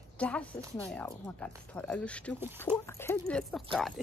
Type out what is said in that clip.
Das ist naja auch mal ganz toll. Also Styropor kennen wir jetzt noch gar nicht.